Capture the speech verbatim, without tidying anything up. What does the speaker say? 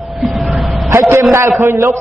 ហើយគេមិនដែលឃើញលោក។